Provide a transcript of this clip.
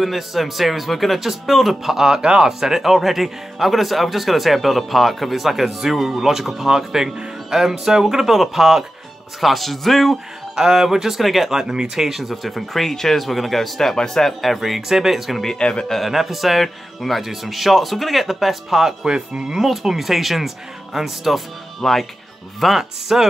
In this series, we're gonna just build a park. Ah, I've said it already. I'm just gonna say I build a park because it's like a zoological park thing. So we're gonna build a park slash zoo. We're just gonna get like the mutations of different creatures. We're gonna go step by step. Every exhibit is gonna be an episode. We might do some shots. We're gonna get the best park with multiple mutations and stuff like that. So.